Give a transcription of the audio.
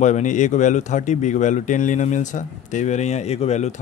भयो भने ए को भ्यालु 30, बी को भ्यालु 10 लिन मिल्छ। त्यही भएर यहाँ ए को भ्यालु।